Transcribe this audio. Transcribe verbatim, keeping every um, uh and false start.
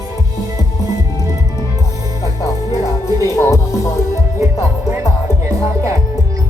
กันต่อที่ราที่นีหมอลำคนที่ต่อแม่บาเขียนท่าแก่